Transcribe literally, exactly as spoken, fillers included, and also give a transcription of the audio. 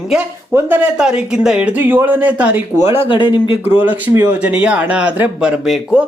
ನಿಮ್ಗೆ ಒಂದನೇ ತಾರೀಕಿಂದ ಹಿಡಿದು ಏಳನೇ ತಾರೀಕು ಒಳಗಡೆ ನಿಮ್ಗೆ ಗೃಹಲಕ್ಷ್ಮಿ ಯೋಜನೆಯ ಹಣ ಆದ್ರೆ ಬರಬೇಕು.